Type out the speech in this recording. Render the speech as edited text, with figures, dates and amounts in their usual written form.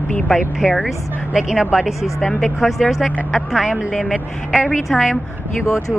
Be by pairs, like in a buddy system, because there's like a time limit. Every time you go to